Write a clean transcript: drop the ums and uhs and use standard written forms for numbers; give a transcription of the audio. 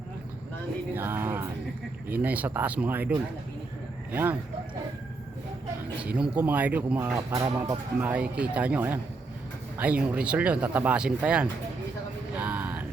Yan. Yun na yung sa taas, mga idol. Yan. Sinom ko, mga idol, kung para makikita nyo. Ayan. Ay, yung result yun, tatabasin pa yan. Yan.